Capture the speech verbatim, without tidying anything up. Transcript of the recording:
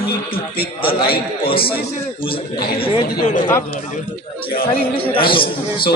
Need to pick the right person who's idol. So, so.